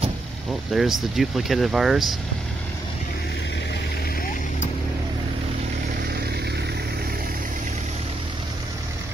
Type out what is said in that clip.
Oh, there's the duplicate of ours.